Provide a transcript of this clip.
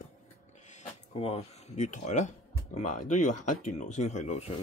嗰個月台啦，咁啊都要行一段路先去到上。